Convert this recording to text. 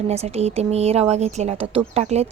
करण्यासाठी इथे मी रवा घेतलेला होता, तूप टाकले.